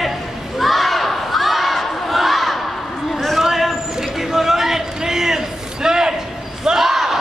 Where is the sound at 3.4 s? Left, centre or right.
Centre.